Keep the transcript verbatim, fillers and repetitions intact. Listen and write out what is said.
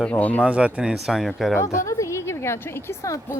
Ondan zaten insan yok herhalde. Ama bana da iyi gibi geldi. Çünkü iki saat boyunca.